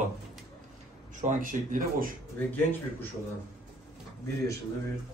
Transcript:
Şu anki şekliyle boş. Ve genç bir kuş olan. 1 yaşında bir.